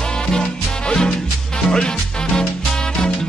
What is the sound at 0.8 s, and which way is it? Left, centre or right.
Music, centre.